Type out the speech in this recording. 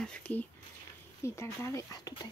I tak dalej. A tutaj